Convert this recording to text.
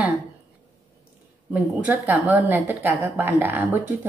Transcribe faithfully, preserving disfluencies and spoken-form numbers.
Mình cũng rất cảm ơn này tất cả các bạn đã bớt chút.